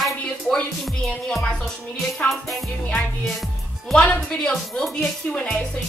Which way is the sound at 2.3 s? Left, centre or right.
Centre.